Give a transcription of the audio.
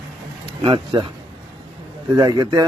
আচ্ছা, তো যাই।